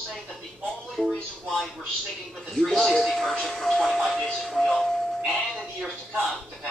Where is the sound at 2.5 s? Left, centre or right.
Centre.